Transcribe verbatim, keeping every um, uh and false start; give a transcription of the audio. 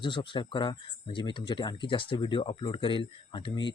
अजून सबस्क्राईब करा, म्हणजे मी तुमच्यासाठी आणखी जास्त व्हिडिओ अपलोड करेल आणि तुम्ही.